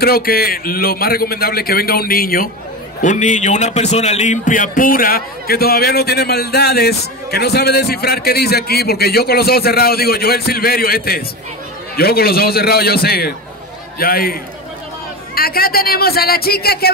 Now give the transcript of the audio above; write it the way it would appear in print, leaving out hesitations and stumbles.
Creo que lo más recomendable es que venga un niño, una persona limpia, pura, que todavía no tiene maldades, que no sabe descifrar qué dice aquí, porque yo con los ojos cerrados digo, Joel Silverio, este es. Yo con los ojos cerrados, yo sé. Ya ahí. Acá tenemos a la chica que